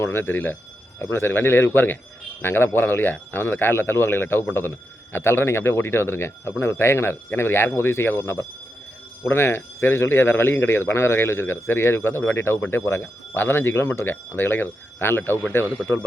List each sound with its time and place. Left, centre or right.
0.0 s a man's voice: left